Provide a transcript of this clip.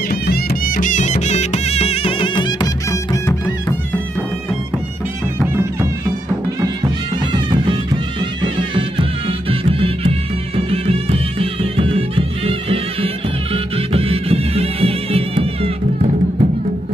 (no speech)